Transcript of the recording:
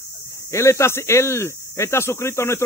Él está suscrito a nuestro